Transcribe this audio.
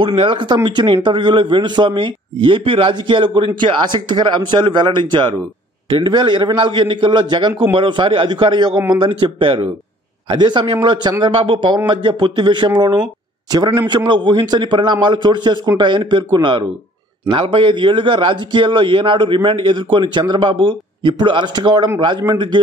3 నెలల క్రితం ఇచ్చిన ఇంటర్వ్యూలో వేణుస్వామి ఏపీ రాజకీయాల గురించి ఆసక్తికర అంశాలు వెల్లడించారు. 2024 ఎన్నికల్లో జగన్కు మరోసారి అధికార యోగం ఉందని చెప్పారు. అదే సమయంలో చంద్రబాబు పవన్ మధ్య పొత్తు విషయంలోనూ చివరి నిమిషంలో ఊహించని పరిణామాలు చోటు చేసుకుంటాయని పేర్కొన్నారు. 45 ఏళ్లుగా రాజకీయాల్లో ఏనాడు రిమాండ్ ఎదుర్కొని చంద్రబాబు ఇప్పుడు అరెస్టు కావడం రాజమండ్రి.